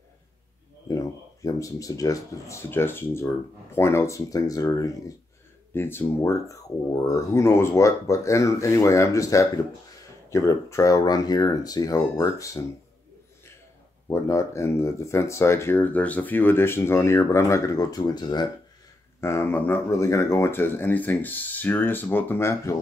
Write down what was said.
You know, give them some suggestions or point out some things that are need some work or who knows what. But anyway, I'm just happy to give it a trial run here and see how it works and whatnot. And the defense side here, there's a few additions on here, but I'm not going to go too into that. I'm not really going to go into anything serious about the map. You'll